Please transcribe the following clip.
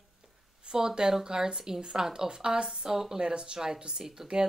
Four tarot cards in front of us, so let us try to see together.